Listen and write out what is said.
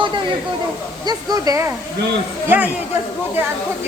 Go there, you go there. Just go there. No, Yeah, you just go there and put.